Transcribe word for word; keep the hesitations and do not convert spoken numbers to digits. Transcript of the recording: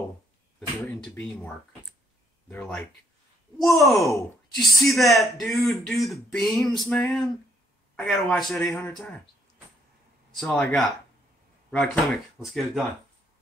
That they're into beam work. They're like, whoa, did you see that dude do the beams, man? I gotta watch that eight hundred times. That's all I got. Rod Klimek, let's get it done.